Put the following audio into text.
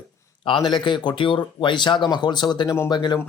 ആ നിലയ്ക്ക് കൊട്ടിയൂർ വൈശാഖ മഹോത്സവത്തിന് മുമ്പെങ്കിലും.